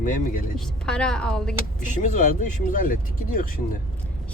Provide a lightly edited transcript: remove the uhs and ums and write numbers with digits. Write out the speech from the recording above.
Yemeğe mi gelecek? İşte para aldı gitti. İşimiz vardı, işimizi hallettik, gidiyor şimdi.